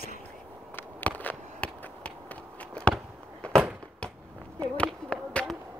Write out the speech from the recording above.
Okay, well done.